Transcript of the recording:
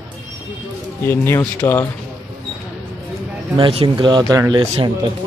ये new star matching cloth and lace centre.